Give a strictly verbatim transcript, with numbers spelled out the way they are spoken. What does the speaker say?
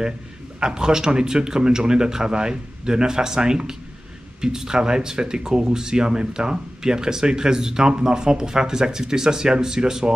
Approche ton étude comme une journée de travail, de neuf à cinq, puis tu travailles, tu fais tes cours aussi en même temps. Puis après ça, il te reste du temps, dans le fond, pour faire tes activités sociales aussi le soir.